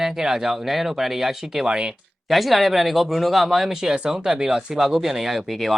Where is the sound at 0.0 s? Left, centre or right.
Centre.